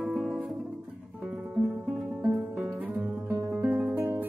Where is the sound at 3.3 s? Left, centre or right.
Right.